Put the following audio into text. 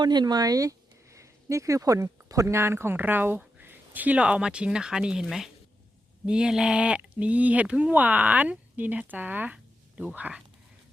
เห็นไหม นี่คือผลงานของเรา ที่เราเอามาทิ้งนะคะ นี่เห็นไหม นี่แหละ นี่เห็ดผึ้งหวาน นี่นะจ๊ะ ดูค่ะ